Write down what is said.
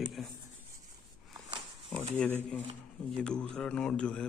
ठीक है। और ये देखें, ये दूसरा नोड जो है।